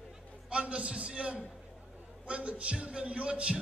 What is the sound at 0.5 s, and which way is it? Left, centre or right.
A man's voice, right.